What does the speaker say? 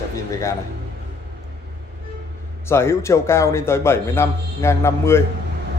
Pin Vega này. Sở hữu chiều cao lên tới 75, ngang 50.